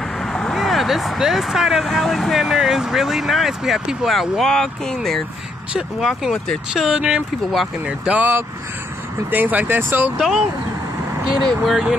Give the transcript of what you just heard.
Yeah, this side of Alexander is really nice. We have people out walking, they're walking with their children, people walking their dog, and things like that. So don't get it where, you